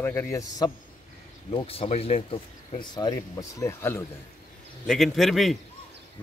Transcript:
अगर ये सब लोग समझ लें तो फिर सारे मसले हल हो जाएं। लेकिन फिर भी।